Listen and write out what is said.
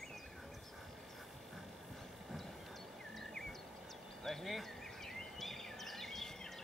Lehni.